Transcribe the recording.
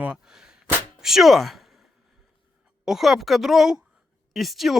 Все. Охапка дров і стіл.